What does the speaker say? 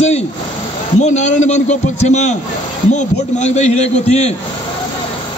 चाहिँ म नारायण वनको पक्षमा म भोट माग्दै हिँडेको थिएँ।